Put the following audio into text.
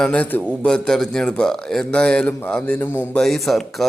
ഉപതെരഞ്ഞെടുപ്പ്. എന്തായാലും അതിനു മുമ്പായി സർക്കാർ.